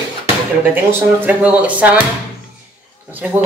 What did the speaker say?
Porque lo que tengo son los tres juegos de sábana. Los tres juegos.